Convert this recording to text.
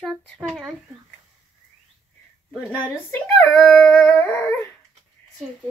That's my eyebrow. But not a singer.